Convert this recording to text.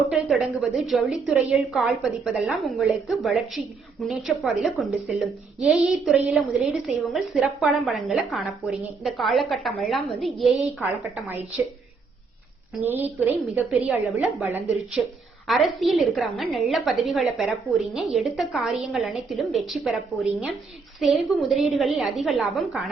Hotel தொடங்குவது, ஜவுளித்துறையில் கால் பதிப்பதெல்லாம் உங்களுக்கு வளர்ச்சி முன்னேற்ற பாதையில கொண்டு செல்லும். ஏஐ துறையில முதலீடு செய்வங்க சிறப்பான பலன்களை காண போறீங்க. இந்த காலகட்டம் எல்லாம் வந்து ஏஐ காலகட்டம் ஆயிடுச்சு. ஏஐ துறை மிகப்பெரிய அளவுல வளர்ந்துருச்சு. அரசியல் இருக்கிறவங்க நல்ல பதவிகளை பெற போறீங்க. எடுத்த காரியங்கள் அனைத்திலும் வெற்றி பெற போறீங்க. சேமிப்பு முதலீடுகளில் அதிக லாபம் காண.